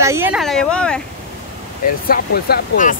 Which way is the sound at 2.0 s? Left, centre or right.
Left.